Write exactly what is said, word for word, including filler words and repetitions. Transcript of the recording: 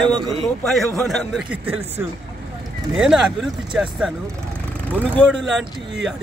ఒక రూపాయి ఇవ్వని అందరికీ తెలుసు. నేను అభివృద్ధి చేస్తాను. మునుగోడు లాంటి ఈ.